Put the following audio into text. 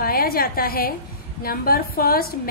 पाया जाता है। Number first,